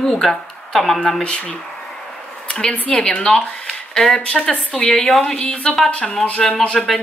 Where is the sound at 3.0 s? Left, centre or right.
Centre.